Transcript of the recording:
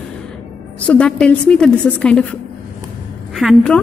So that tells me that this is kind of hand drawn.